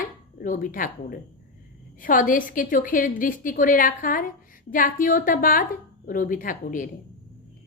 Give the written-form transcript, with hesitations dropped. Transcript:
রবি ঠাকুর। স্বদেশকে চোখের দৃষ্টি করে রাখার জাতীয়তাবাদ রবি ঠাকুরের।